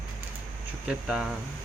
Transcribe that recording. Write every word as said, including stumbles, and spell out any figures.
죽겠다.